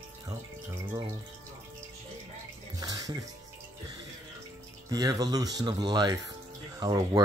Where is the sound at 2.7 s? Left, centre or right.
Centre.